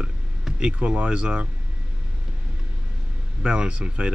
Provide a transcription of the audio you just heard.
Equalizer, balance and fader.